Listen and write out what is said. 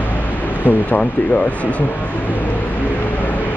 Oh, cantik kat seat ni.